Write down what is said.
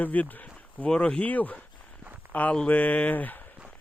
Від ворогів, але.